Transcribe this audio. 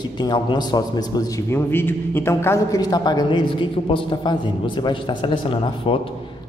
Que tem algumas fotos no meu dispositivo e um vídeo. Então, caso eu queira estar apagando eles, o que que eu posso estar fazendo? Você vai estar selecionando a foto.